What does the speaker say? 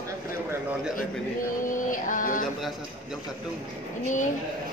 Ini Jam 12.30, jam 1. Ini.